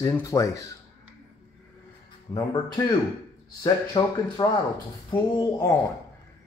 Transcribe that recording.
In place. Number two, set choke and throttle to full on.